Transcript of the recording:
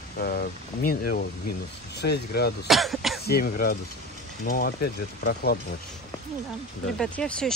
Минус 6 градусов, 7 градусов. Но опять же, это прохладно очень. Ну да. Да. Ребят, я все еще.